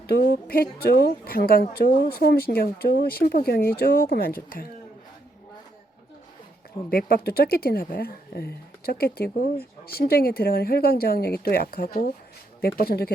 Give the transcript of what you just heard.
또 폐 쪽, 방광 쪽, 소음신경 쪽, 심포경이 조금 안 좋다. 그리고 맥박도 적게 뛰나 봐요. 예, 적게 뛰고 심장에 들어가는 혈관 저항력이 또 약하고 맥박선도.